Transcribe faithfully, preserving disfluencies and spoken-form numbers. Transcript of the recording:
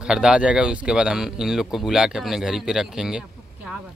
खरीदा जाएगा उसके बाद हम इन लोग को बुला के अपने घर ही पे रखेंगे।